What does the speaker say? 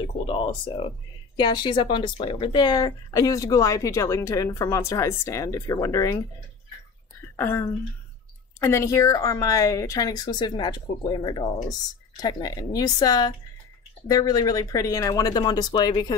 Cool doll, so yeah, she's up on display over there. I used Gooliope Jellington from Monster High's stand, if you're wondering. And then here are my China exclusive magical glamour dolls, Techna and Musa. They're really, really pretty, and I wanted them on display because